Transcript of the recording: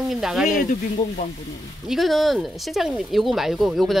나가는 얘도 민공방분이에요. 이거는 실장님 요거 말고 요거보다.